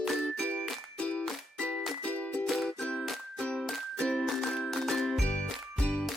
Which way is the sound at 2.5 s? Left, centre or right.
Centre.